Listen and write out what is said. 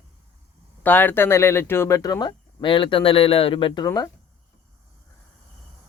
താഴത്തെ നിലയിൽ 2 ബെഡ്റൂം, മേളത്തെ നിലയിൽ ഒരു ബെഡ്റൂം.